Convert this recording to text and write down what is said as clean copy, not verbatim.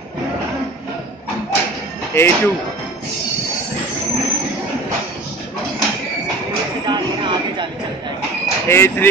A2, A3।